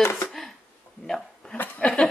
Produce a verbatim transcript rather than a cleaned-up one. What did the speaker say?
No.